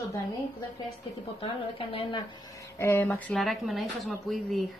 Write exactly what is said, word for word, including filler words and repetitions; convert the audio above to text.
Ζωντανή, που δεν χρειάστηκε τίποτα άλλο. Έκανα ένα ε, μαξιλαράκι με ένα ύφασμα που ήδη είχα.